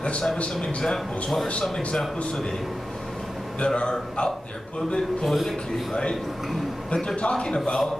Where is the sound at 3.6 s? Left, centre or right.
Left.